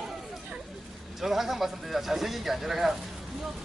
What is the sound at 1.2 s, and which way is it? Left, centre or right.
Speech, centre.